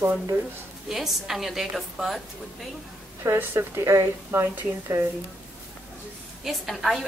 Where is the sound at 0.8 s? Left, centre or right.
Centre.